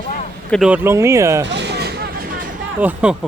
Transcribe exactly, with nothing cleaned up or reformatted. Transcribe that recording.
กระโดดลงนี่เหรอ โอ้โห